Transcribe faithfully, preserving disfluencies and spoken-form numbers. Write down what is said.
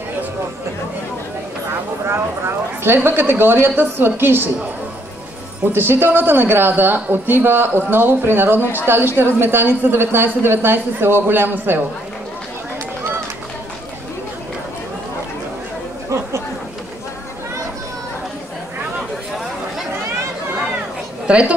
Следва категорията сладкиши. Утешителната награда отива отново при Народно читалище Разметаница деветнайсет деветнайсет, село Голямо село. Трето